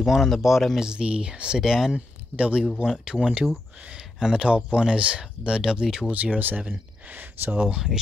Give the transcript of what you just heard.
The one on the bottom is the sedan W212, and the top one is the W207. So it